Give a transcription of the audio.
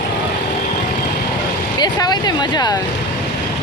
બેસા હોય તો મજા આવે.